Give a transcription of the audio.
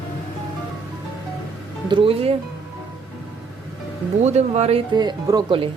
Друзі, будемо варити брокколі.